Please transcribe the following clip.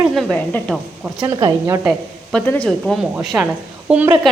ഇപ്പോഴൊന്നും വേണ്ട കേട്ടോ, കുറച്ചൊന്ന് കഴിഞ്ഞോട്ടെ. ഇപ്പം തന്നെ ചോദിക്കുമ്പോൾ മോശമാണ്. ഉംറ.